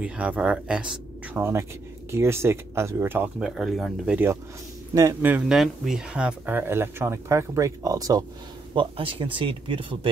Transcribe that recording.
We have our S-Tronic gear stick, as we were talking about earlier in the video. Now moving down, we have our electronic parking brake also. Well, as you can see, the beautiful